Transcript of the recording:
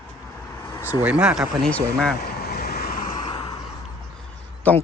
สวยมากครับคันนี้สวยมาก ต้อง